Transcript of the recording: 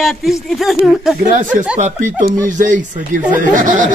Gracias, papito, mi rey, sakir.